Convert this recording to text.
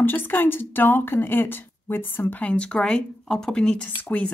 I'm just going to darken it with some Payne's Grey. I'll probably need to squeeze